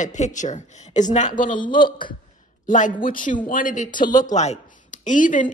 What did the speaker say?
Picture. It's not going to look like what you wanted it to look like. Even